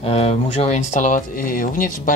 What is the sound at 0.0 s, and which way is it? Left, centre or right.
Speech, left.